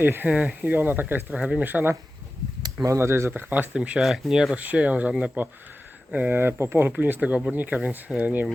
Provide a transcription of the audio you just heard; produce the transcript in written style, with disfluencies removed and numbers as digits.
I ona taka jest trochę wymieszana. Mam nadzieję, że te chwasty mi się nie rozsieją żadne po polu później z tego obornika, więc nie wiem.